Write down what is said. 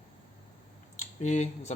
I